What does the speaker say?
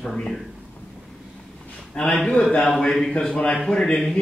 Per meter. And I do it that way because when I put it in